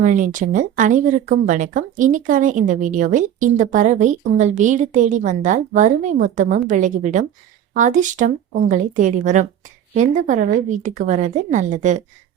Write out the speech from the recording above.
நெஞ்சங்கள் அனைவருக்கும் வணக்கம். இன்னைக்கான இந்த வீடியோவில் இந்த பறவை உங்கள் வீடு தேடி வந்தால் வறுமை மொத்தமும் விலகிவிடும், அதிர்ஷ்டம் உங்களை தேடி வரும். எந்த பறவை வீட்டுக்கு வர்றது நல்லது?